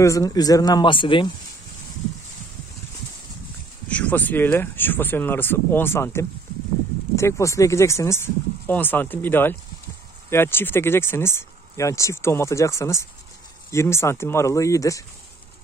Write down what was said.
Üzerinden bahsedeyim. Şu fasulye ile şu fasulyenin arası 10 santim. Tek fasulye ekecekseniz 10 santim ideal. Eğer çift ekecekseniz, yani çift tohum atacaksanız 20 santim aralığı iyidir.